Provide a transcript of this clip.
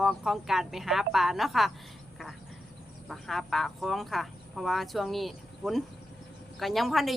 ของการไปหาปลาเนาะค่ะค่ะ มาหาปลาคลองค่ะ เพราะว่าช่วงนี้ฝน ก็ยังพันได้